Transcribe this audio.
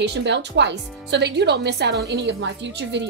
Bell twice so that you don't miss out on any of my future videos.